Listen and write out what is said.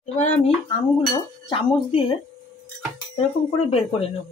এবার আমি আমগুলো চামচ দিয়ে এরকম করে বের করে নেব।